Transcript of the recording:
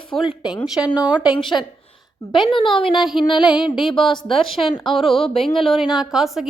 Full ಟೆನ್ಷನ್ನೋ tension. ಬೆನ್ನು ನೋವಿನ ಹಿನ್ನೆಲೆ ಡಿ ಬಾಸ್ ದರ್ಶನ್ ಅವರು ಬೆಂಗಳೂರಿನ ಖಾಸಗಿ.